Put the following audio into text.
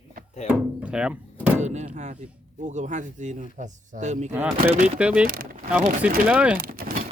แถม แถม เออเนี่ย50โอ้เกือบ54นู่นเติมอีก เติมอีกเติมอีกเอา60ไปเลย